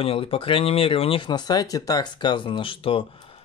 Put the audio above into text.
И по крайней мере у них на сайте так сказано, что